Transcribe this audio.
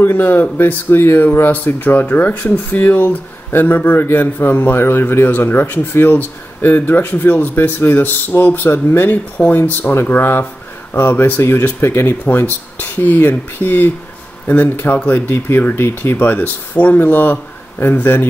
We're gonna basically, we're asked to draw a direction field, and remember again from my earlier videos on direction fields, direction field is basically the slopes at many points on a graph. Basically, you just pick any points t and p, and then calculate dp over dt by this formula, and then